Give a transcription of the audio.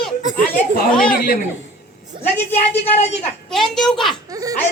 आले. पाहुणे निघले म्हणे. लगेच यादी करायची का? पेन देऊ का?